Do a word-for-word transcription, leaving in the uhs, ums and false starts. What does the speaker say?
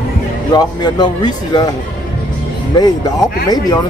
You offer me enough Reese's, uh, may, the offer may be on the